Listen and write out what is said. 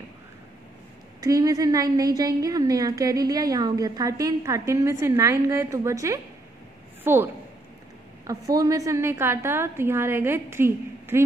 3 में से 9 नहीं जाएंगे, हमने यहाँ कैरी लिया, यहाँ हो गया 13, 13 में से 9 गए तो बचे 4। अब 4 में से हमने काटा तो यहाँ रह गए 3, 3।